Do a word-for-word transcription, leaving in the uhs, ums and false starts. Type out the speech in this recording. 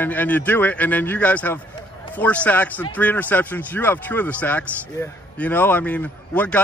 And, and you do it, and then you guys have four sacks and three interceptions. You have two of the sacks. Yeah. You know, I mean, what got